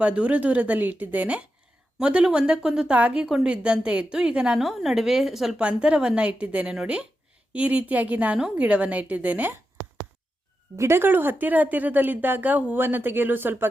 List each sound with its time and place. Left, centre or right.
0.0 s a woman's voice: centre
10.8 s speech: right